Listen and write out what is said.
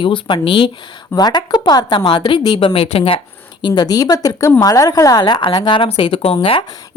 Use பண்ணி வடக்கு பார்த்த மாதிரி தீபம் ஏற்றுங்க. இந்த தீபத்திற்கு மலர்களால் அலங்காரம் செய்துக்கோங்க.